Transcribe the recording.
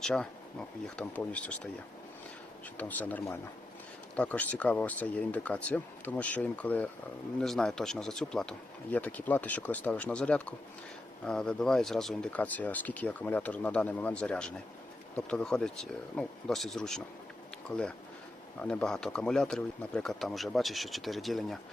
Ну, їх там повністю стає. Чи там все нормально. Також цікаво, ось це є індикація, тому що інколи, не знаю точно за цю плату, є такі плати, що коли ставиш на зарядку, вибиває зразу індикація, скільки акумулятор на даний момент заряджений. Тобто виходить, ну, досить зручно, коли небагато акумуляторів, наприклад, там вже бачиш, що 4 ділення.